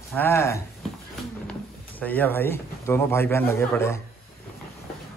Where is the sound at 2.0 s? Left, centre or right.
Centre.